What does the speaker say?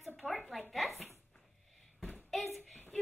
Support like this is you.